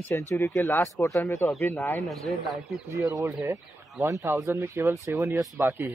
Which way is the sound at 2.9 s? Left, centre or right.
Right.